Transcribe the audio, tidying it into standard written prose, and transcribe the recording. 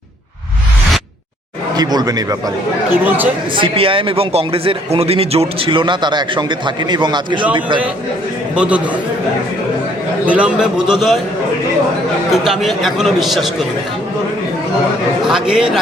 কি বলবেন এই ব্যাপারে? কি বলছে? সিপিআইএম এবং কংগ্রেসের কোনোদিনই জোট ছিল না, তারা একসঙ্গে থাকেনি এবং আজকে সুদীপ রায় বিলম্বে বোধোদয়, বিলম্বে বোধোদয়, কিন্তু আমি এখনো বিশ্বাস করি না। আগে।